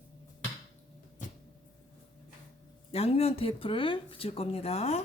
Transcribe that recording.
양면 테이프를 붙일 겁니다.